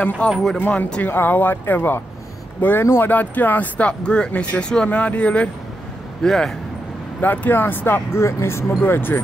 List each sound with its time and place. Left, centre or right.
0.3 s speech: centre
0.6 s speech: left
1.1 s speech: left
3.1 s speech: left
6.2 s speech: centre
7.2 s speech: left